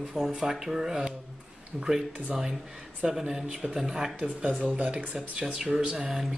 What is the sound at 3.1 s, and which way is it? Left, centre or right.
Speech, centre.